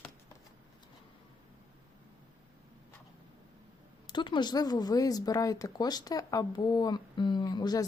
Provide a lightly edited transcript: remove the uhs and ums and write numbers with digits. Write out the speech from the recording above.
Тут, можливо, ви збираєте кошти або вже